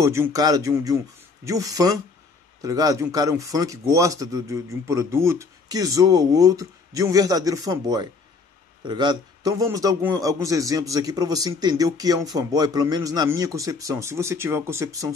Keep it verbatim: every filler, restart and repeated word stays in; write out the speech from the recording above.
De um cara, de um, de um, de um fã, tá ligado? De um cara, um fã que gosta do, do, de um produto, que zoa o outro, de um verdadeiro fanboy, tá ligado? Então vamos dar algum, alguns exemplos aqui para você entender o que é um fanboy, pelo menos na minha concepção. Se você tiver uma concepção